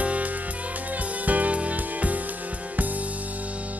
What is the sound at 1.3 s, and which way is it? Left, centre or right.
Music, right.